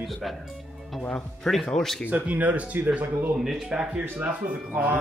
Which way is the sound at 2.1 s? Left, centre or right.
Right.